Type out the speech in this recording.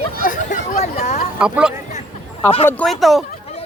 Wala. Upload ko ito.